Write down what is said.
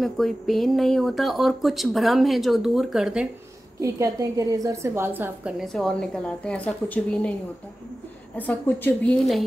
कोई पेन नहीं होता। और कुछ भ्रम है जो दूर कर दें कि कहते हैं कि रेज़र से बाल साफ़ करने से और निकल आते हैं, ऐसा कुछ भी नहीं होता, ऐसा कुछ भी नहीं।